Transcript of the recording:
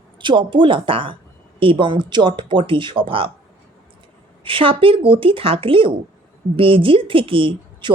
চপলতা এবং চটপটে স্বভাব। সাপের গতি থাকলেও বেজির থেকে।